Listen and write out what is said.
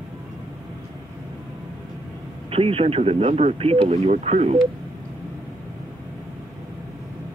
Please enter the number of people in your crew.